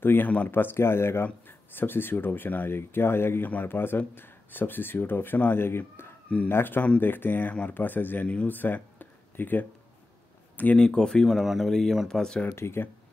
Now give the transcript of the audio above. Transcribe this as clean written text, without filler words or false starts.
तो ये हमारे पास क्या आ जाएगा, सब्स्टिट्यूट ऑप्शन आ जाएगी। क्या आ जाएगी हमारे पास, सब्स्टिट्यूट ऑप्शन आ जाएगी। नेक्स्ट हम देखते हैं हमारे पास है जेन्यूस है, ठीक है, यानी कॉफ़ी बनाने वाली ये हमारे पास है, ठीक है।